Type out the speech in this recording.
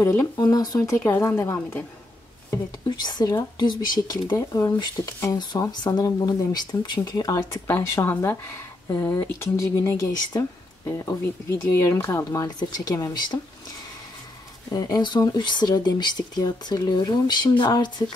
Örelim. Ondan sonra tekrardan devam edelim. Evet, 3 sıra düz bir şekilde örmüştük en son. Sanırım bunu demiştim. Çünkü artık ben şu anda ikinci güne geçtim. O video yarım kaldı maalesef, çekememiştim. En son 3 sıra demiştik diye hatırlıyorum. Şimdi artık